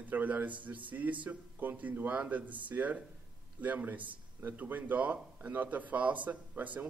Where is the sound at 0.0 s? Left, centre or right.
Right.